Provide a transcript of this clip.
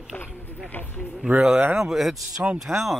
Really? I don't. It's his hometown.